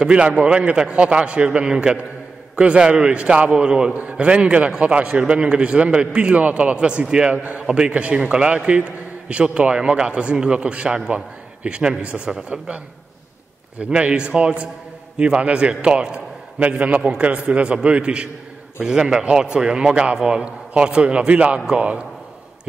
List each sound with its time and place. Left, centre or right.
0.0 s a man's voice: centre
3.9 s a man's voice: right
16.5 s a man's voice: right